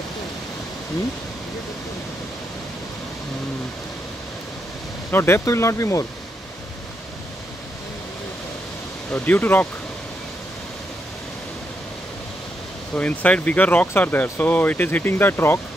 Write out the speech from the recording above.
No, depth will not be more. Due to rock. So inside bigger rocks are there. So it is hitting that rock.